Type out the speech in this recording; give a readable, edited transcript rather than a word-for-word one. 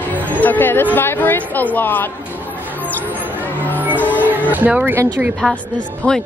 Okay, this vibrates a lot. No re-entry past this point.